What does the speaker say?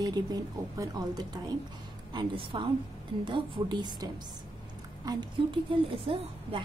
They remain open all the time and is found in the woody stems. And cuticle is a